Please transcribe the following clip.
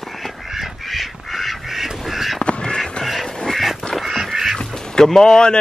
Good morning.